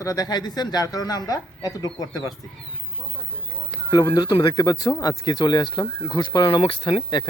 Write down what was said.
দেখাই দিচ্ছেন, যার কারণে আমরা এতটুকু করতে পারছি। হ্যালো বন্ধুরা, তোমরা দেখতে পাচ্ছ আজকে চলে আসলাম ঘোষপাড়া নামক স্থানে।